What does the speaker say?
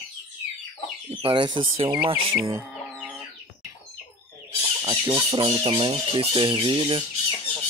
E parece ser um machinho. Aqui um frango também, três ervilhas.